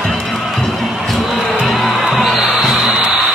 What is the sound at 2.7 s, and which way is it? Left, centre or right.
Music, centre.